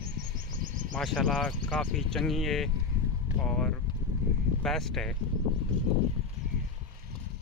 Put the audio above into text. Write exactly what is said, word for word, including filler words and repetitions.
माशाल्लाह काफ़ी चंगी है और बेस्ट है।